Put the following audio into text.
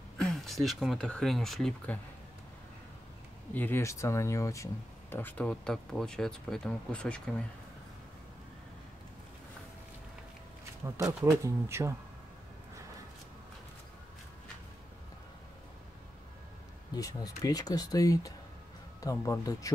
Слишком эта хрень уж липкая. И режется она не очень. Так что вот так получается, поэтому кусочками. Вот так вроде ничего. Здесь у нас печка стоит. Там бардачок.